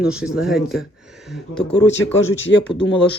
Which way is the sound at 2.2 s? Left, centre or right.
Left.